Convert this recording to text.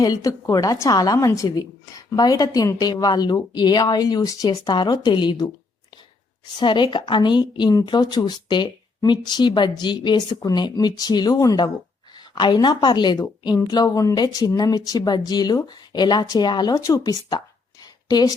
హెల్త్కి కూడా చాలా మంచిది. బయట తింటే వాళ్ళు ఏ ఆయిల్ యూస్ చేస్తారో తెలీదు. సరే అని ఇంట్లో చూస్తే మిర్చి బజ్జీ వేసుకునే మిర్చీలు ఉండవు. అయినా పర్లేదు, ఇంట్లో ఉండే చిన్న మిర్చి బజ్జీలు ఎలా చేయాలో చూపిస్తా. టేస్ట్.